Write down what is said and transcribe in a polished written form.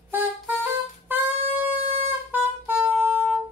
(no speech)